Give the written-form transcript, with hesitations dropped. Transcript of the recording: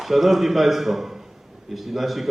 Szanowni Państwo, jeśli nasi